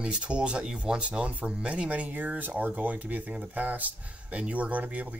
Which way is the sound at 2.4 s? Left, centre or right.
Right.